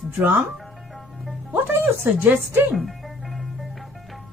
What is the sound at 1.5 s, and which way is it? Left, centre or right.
Speech, right.